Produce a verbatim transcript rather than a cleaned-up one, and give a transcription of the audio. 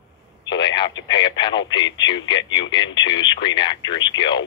So they have to pay a penalty to get you into Screen Actors Guild.